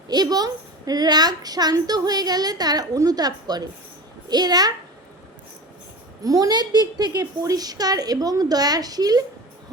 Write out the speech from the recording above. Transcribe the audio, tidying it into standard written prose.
এবং রাগ শান্ত হয়ে গেলে তারা অনুতাপ করে। এরা মনের দিক থেকে পরিষ্কার এবং দয়াশীল।